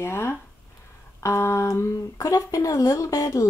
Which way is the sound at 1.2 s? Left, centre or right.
Left.